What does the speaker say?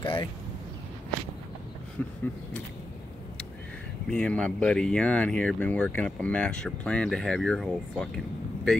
Guy. Me and my buddy Jan here have been working up a master plan to have your whole fucking face.